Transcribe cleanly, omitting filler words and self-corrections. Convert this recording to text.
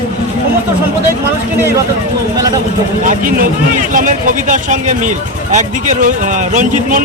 সমস্ত সাম্প্রদায়িক মানুষকে নিয়ে এই রথের মেলাটা উদযাপন। কাজী নজরুল ইসলামের কবিতার সঙ্গে মিল, একদিকে রঞ্জিত।